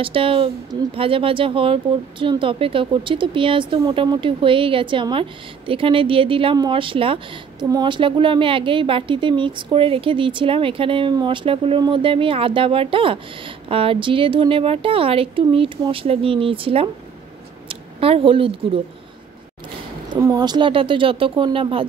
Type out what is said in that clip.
পেঁয়াজটা ভাজা ভাজা হওয়ার পর্যন্ত অপেক্ষা করছি। তো পেঁয়াজ তো মোটামুটি হয়েই গেছে আমার। তো এখানে দিয়ে দিলাম মশলা। তো মশলাগুলো আমি আগেই বাটিতে মিক্স করে রেখে দিয়েছিলাম। এখানে মশলাগুলোর মধ্যে আমি আদা বাটা আর জিরে ধনে বাটা আর একটু মিট মশলা নিয়ে নিয়েছিলাম আর হলুদ গুঁড়ো। তো মশলাটা তো যতক্ষণ না ভাজা